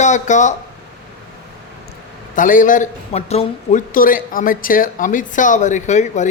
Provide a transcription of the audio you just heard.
பாஜக தலைவர் மற்றும் உள்துறை அமைச்சர் அமித்ஷா அவர்கள்.